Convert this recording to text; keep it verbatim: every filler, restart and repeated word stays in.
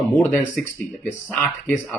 મોર દેન sixty એટલે સાઠ case.